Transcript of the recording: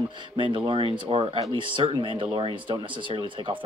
Mandalorians, or at least certain Mandalorians, don't necessarily take off their